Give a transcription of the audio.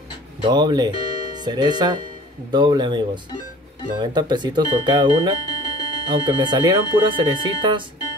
Doble. Cereza doble, amigos. 90 pesitos por cada una. Aunque me salieron puras cerecitas.